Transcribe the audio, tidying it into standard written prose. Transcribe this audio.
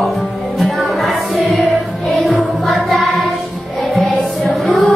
Elle nous rassure et nous protège, elle veille sur nous.